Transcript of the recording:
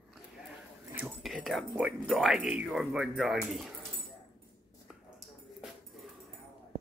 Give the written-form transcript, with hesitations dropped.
You get a good doggy. You're a good doggy.